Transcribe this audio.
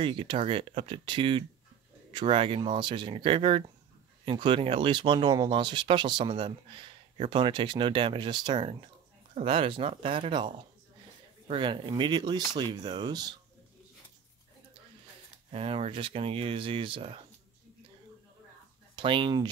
You could target up to 2 dragon monsters in your graveyard, including at least one normal monster. Special summon them. Your opponent takes no damage this turn. Oh, that is not bad at all. We're going to immediately sleeve those. And we're just going to use these plain